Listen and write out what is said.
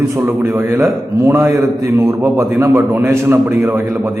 சொல்லக்கூடிய வகையில் 3100 ரூபாய் பார்த்தீங்கன்னா நம்ம டொனேஷன் அப்படிங்கிற வகையில் பார்த்தீங்கன்னா.